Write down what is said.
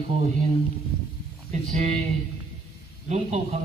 Nikho hin, hiche Lungpho khang.